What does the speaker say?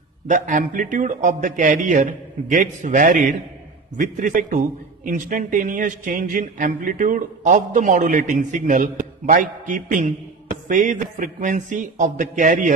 The amplitude of the carrier gets varied with respect to instantaneous change in amplitude of the modulating signal by keeping the phase frequency of the carrier.